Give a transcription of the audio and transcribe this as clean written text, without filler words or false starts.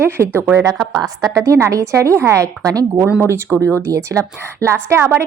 সিদ্ধ করে রাখা পাস্তাটা দিয়ে নাড়িয়ে চাড়িয়ে, হ্যাঁ একটুখানি গোলমরিচ গুঁড়িও দিয়েছিলাম। লাস্টে আবার।